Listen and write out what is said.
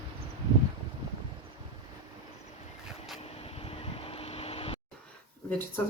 Wiecie co?